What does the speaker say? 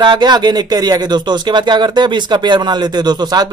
आ गया, अगेन एक कैरी आ गया दोस्तों। उसके बाद क्या करते हैं, अभी इसका पेयर बना लेते हैं दोस्तों। 7।